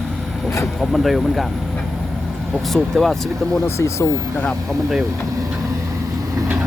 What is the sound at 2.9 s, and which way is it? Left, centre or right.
Speech, centre.